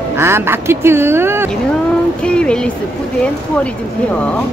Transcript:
아, 마케트. 이름 K 웰니스 푸드 앤 투어리즘 페어.